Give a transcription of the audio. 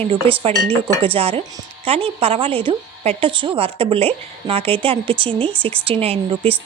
Rupees పడింది ఒక్కొక్క జారు. కానీ పర్వాలేదు, పెట్టొచ్చు, వర్తబులే నాకైతే అనిపించింది. 69 రూపీస్.